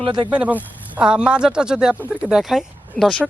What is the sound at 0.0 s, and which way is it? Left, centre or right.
Speech, right.